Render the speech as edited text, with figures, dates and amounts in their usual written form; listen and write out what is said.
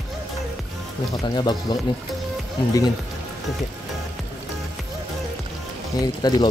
Ini hotelnya bagus banget nih. Dingin. Ini kita di